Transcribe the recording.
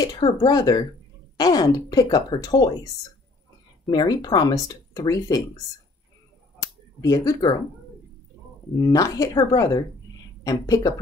Hit her brother, and pick up her toys. Mary promised three things: be a good girl, not hit her brother, and pick up her